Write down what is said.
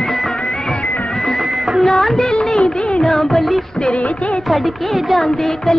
ना दिल नहीं देना बली, तेरे जे छड़ के जांदे।